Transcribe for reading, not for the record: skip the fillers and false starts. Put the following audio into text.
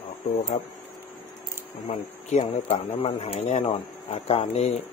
ออกดูครับ น้ำมันเกลี้ยงหรือเปล่าน้ำมันหายแน่นอนอาการนี้